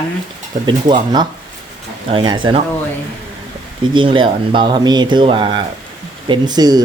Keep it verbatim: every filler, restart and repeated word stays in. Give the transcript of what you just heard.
เพิ่นเป็นห่วงเนาะ เอาง่ายๆซะเนาะ โดย ที่จริงแล้วอันบ่าวพามีถือว่าเป็นสื่อ.